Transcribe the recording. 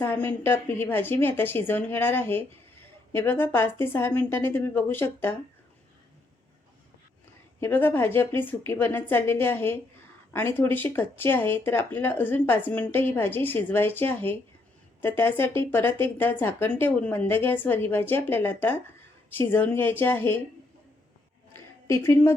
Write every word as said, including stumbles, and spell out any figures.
सहा मिनटं ही भाजी मी आता शिजवून घेणार आहे. हे बघा, पाच ते सहा मिनटांनी तुम्ही बघू शकता. हे बघा, भाजी आपली सुकी बनत चाललेली आहे आणि थोडीशी कच्ची आहे, तर आपल्याला अजून पाच मिनटं ही भाजी शिजवायची आहे. तर त्यासाठी परत एकदा झाकण ठेवून मंद गॅसवर ही भाजी आपल्याला आता शिजवून घ्यायची आहे. टिफिनमधून.